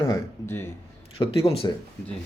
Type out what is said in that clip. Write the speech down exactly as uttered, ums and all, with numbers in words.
হয়? জি। সত্যি কমছে? জি।